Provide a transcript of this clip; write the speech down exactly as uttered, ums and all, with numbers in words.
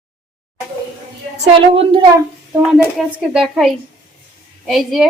চলো বন্ধুরা, তোমাদেরকে আজকে দেখাই। এই যে।